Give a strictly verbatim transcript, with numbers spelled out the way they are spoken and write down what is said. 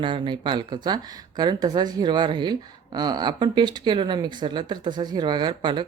नाही पालकाचा, कारण तसाच हिरवा राहील. आपण पेस्ट केलो ना मिक्सरला तर तसाच हिरवागार पालक.